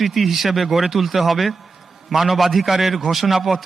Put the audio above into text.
হিসেবে গড়ে তুলতে হবে। মানবাধিকারের ঘোষণাপত্র।